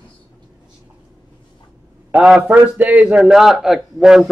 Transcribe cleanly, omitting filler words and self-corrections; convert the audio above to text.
First days are not a one for.